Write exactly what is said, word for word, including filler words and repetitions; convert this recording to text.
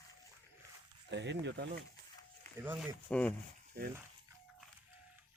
แต่เห็นอยู่ตลอด เห็นบ้างดิ อืม เห็น